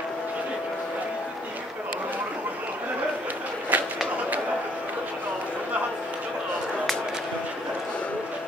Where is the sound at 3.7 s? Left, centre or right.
Right.